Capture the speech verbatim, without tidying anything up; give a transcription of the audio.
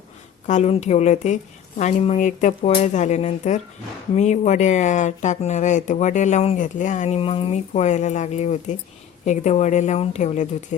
कालून ठेवलं ते. आणि मग एकदा पोळ्या झाल्यानंतर मी वड्या टाकणार आहे, तर वड्या लावून घेतल्या आणि मग मी पोळ्याला लागले होते. एकदा वड्या लावून ठेवल्या धुतल्या.